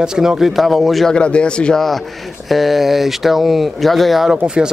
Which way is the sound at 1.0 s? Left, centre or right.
Left.